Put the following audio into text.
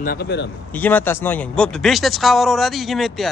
Qilib beraman. 20 tasini olgan. Bo'pti, 5 ta chiqarib yuboraveradi, 27.